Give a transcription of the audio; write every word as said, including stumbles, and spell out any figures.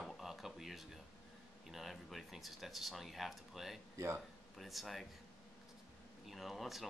A couple years ago. You know, everybody thinks that that's a song you have to play. Yeah. But it's like, you know, once in a